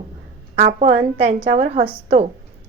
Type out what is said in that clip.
आपण त्यांच्यावर हसतो.